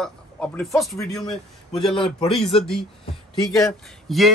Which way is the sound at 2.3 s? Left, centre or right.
Centre.